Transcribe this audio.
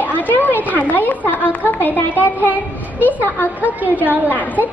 我將會彈多一首樂曲俾大家聽，呢首樂曲叫做《藍色。